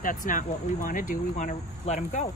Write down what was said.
That's not what we want to do. We want to let them go.